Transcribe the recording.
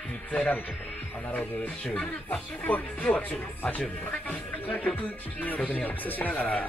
3つ選ぶところ、アナログ、チューブ。あ、ここ今日はチューブです。あ、チューブ。それは曲によって。曲によってしながら。